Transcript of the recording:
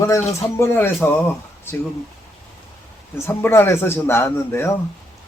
이번에는 3분할에서 지금 나왔는데요.